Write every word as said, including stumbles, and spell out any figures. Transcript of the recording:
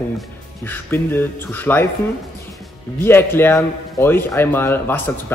Die Spindel zu schleifen. Wir erklären euch einmal, was dazu